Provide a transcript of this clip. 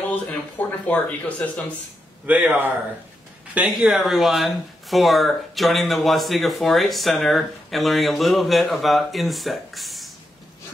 And important for our ecosystems? They are. Thank you, everyone, for joining the Wahsega 4-H Center and learning a little bit about insects.